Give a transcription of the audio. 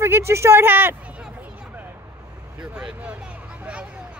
Forget your short hat. Purebred.